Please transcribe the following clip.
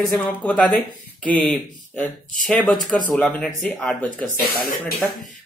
से हम आपको बता दें कि 6:16 से 8:47 तक।